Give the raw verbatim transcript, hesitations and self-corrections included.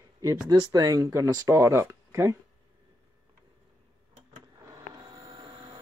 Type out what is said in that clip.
if this thing gonna start up, okay?